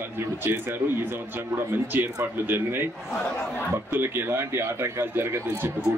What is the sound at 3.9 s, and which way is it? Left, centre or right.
Speech, right.